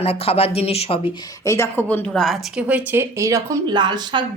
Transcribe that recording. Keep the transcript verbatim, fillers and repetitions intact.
খাবার জিনিস সবই। এই দেখো বন্ধুরা, আজকে হয়েছে এই রকম লাল শাক।